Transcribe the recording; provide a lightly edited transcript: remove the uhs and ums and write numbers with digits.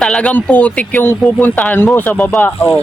Talagang putik yung pupuntahan mo sa baba. Oh.